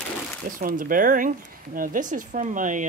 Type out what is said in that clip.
This one's a bearing. Now this is from my